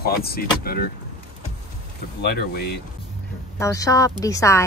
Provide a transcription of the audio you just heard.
Cloth seats better. They're lighter weight. เราชอบดีไซ